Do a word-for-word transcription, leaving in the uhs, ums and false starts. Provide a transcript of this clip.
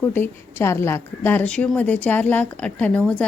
कोटी चार लाख, धाराशिवमध्ये चार लाख अठ्ठ्याण्णव हजार.